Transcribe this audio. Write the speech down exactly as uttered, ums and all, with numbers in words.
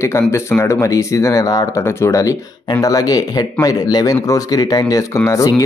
కనిపిస్తున్నాడు. మరి ఈ సీజన్ ఎలా ఆడతాడో చూడాలి. అండ్ అలాగే హెట్మైర్ లెవెన్ క్రోర్స్ కి రిటైన్ చేసుకున్నారు. సింగిల్.